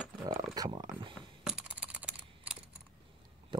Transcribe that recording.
Oh, come on.